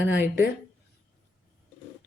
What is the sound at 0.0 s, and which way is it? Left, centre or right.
Speech, left.